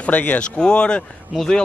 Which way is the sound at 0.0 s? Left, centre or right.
Centre.